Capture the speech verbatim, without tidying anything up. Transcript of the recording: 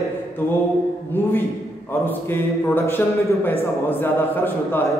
तो वो मूवी और उसके प्रोडक्शन में जो पैसा बहुत ज़्यादा खर्च होता है।